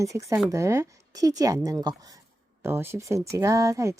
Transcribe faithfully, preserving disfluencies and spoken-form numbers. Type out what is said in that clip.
색상들 튀지 않는 거, 또 십 센티미터가 살짝.